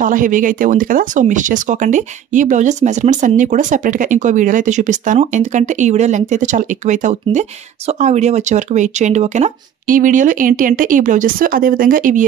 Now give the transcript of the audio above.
చాలా హెవీగా అయితే ఉంది కదా, సో మిస్ చేసుకోకండి. ఈ బ్లౌజెస్ మెజర్మెంట్స్ అన్నీ కూడా సెపరేట్గా ఇంకో వీడియోలో అయితే చూపిస్తాను, ఎందుకంటే ఈ వీడియో లెంగ్త్ అయితే చాలా ఎక్కువైతే అవుతుంది. సో ఆ వీడియో వచ్చే వరకు వెయిట్ చేయండి, ఓకేనా. ఈ వీడియోలో ఏంటి అంటే ఈ బ్లౌజెస్ అదేవిధంగా ఇవి.